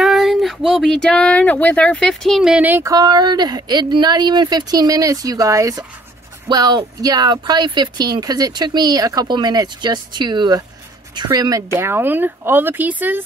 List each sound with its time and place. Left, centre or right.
0.0 s speech: centre